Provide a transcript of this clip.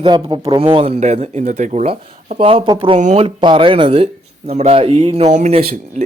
ഇതാ ഇപ്പോൾ പ്രൊമോ വന്നിട്ടുണ്ടായിരുന്നു ഇന്നത്തേക്കുള്ള. അപ്പോൾ ആ ഇപ്പോൾ പ്രൊമോയിൽ പറയണത് നമ്മുടെ ഈ നോമിനേഷൻ,